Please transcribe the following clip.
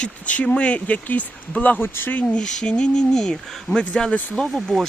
Чи ми якісь благочинніші? Ні, ні, ні. Ми взяли Слово Боже.